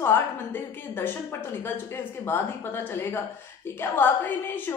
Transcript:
108 मंदिर के दर्शन पर तो निकल चुके हैं, उसके बाद ही पता चलेगा कि क्या वाकई में।